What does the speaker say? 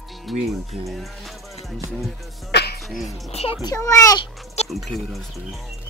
We ain't playing. You know what I'm saying? Yeah. Don't play with us, man.